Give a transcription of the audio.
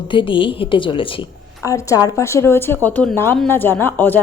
মধ্যে দিয়েই হেঁটে চলেছি। আর চারপাশে রয়েছে কত নাম না জানা অজানা।